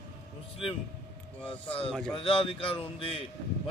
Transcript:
ముస్లిం ప్రజాధికారం ఉంది.